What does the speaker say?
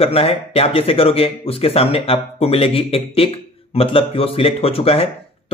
करना है। टैप जैसे करोगे उसके सामने आपको मिलेगी एक टिक, मतलब कि वो सिलेक्ट हो चुका है। तो